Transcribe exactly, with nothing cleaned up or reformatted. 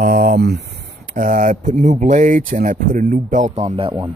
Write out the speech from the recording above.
Um, uh, I put new blades and I put a new belt on that one.